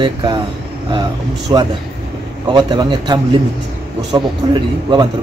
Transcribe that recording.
Beka omoswada ogoteba ng'a term limit gose obokoreri bwa abanto.